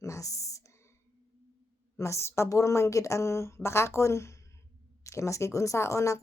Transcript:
Mas pabor man gyud ang bakakon. Kay maski unsaon nako.